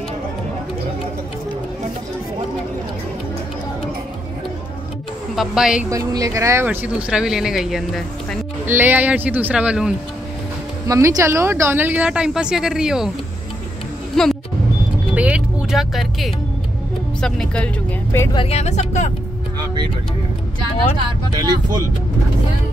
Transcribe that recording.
बब्बा एक बलून लेकर आया, हर्षी दूसरा भी लेने गई है अंदर। ले आई हर्षी दूसरा बलून। मम्मी चलो, डोनाल्ड के साथ टाइम पास क्या कर रही हो? पेट पूजा करके सब निकल चुके हैं। पेट भर गया ना सबका? हाँ, पेट भर गया। और फुल।